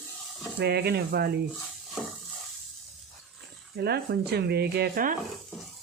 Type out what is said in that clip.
వేగనివ్వాలి. ఇలా కొంచెం వేగాక.